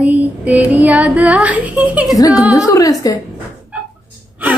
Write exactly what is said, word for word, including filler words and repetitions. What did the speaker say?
तेरी याद आई। कितने गंदे सुर है इसके।